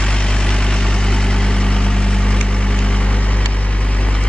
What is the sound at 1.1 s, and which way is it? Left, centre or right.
Vehicle, centre.